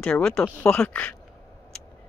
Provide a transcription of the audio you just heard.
What the fuck?